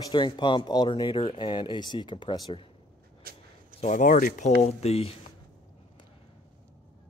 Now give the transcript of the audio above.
Steering pump, alternator, and AC compressor. So I've already pulled the